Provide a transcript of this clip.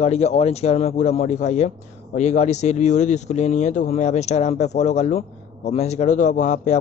गाड़ी का orange colour में पूरा मॉडिफाई है और ये गाड़ी सेल भी हो रही है, तो इसको लेनी है तो हमें आप इंस्टाग्राम पे फॉलो कर लो और मैसेज करो, तो आप वहाँ पे।